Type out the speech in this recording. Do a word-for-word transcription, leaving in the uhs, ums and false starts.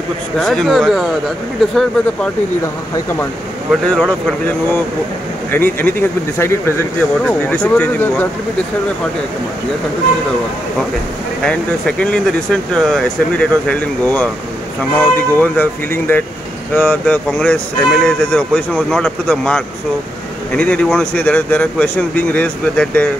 That, कुछ decision हुआ है? uh, that will be decided by the party leader, high command. But there is a lot of confusion. वो, वो any anything has been decided presently about No, the leadership change in Goa? whatever it is, that, that will be decided by party high command. We are continuing with our work. Okay. And uh, secondly, in the recent uh, assembly that was held in Goa, somehow the Goans are feeling that uh, the Congress M L As as the opposition was not up to the mark. So, anything you want to say? There are, there are questions being raised with that uh,